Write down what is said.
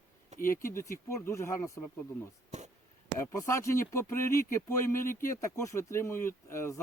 і які до сих пор дуже гарно себе плодоносять. Посаджені попри ріки, пойми ріки також витримують.